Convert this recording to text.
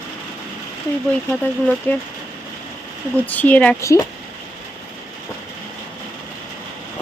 তো এই বই খাতাগুলোকে গুছিয়ে রাখি।